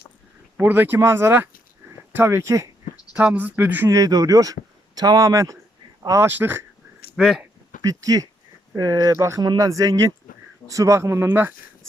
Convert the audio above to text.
Buradaki manzara tabii ki tam zıt bir düşünceyi doğuruyor. Tamamen ağaçlık ve bitki bakımından zengin, su bakımından da.